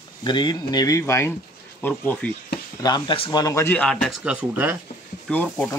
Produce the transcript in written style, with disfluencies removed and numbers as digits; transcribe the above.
Green, navy, wine और coffee. Ramtex वालों का जी आर्टेक्स का सूट है, प्योर कॉटन।